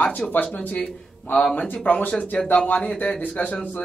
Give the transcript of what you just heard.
మార్చి 1 నుంచి మంచి ప్రమోషన్స్ చేద్దాము అని అయితే డిస్కషన్స్.